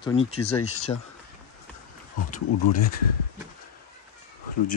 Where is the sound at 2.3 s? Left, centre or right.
Left.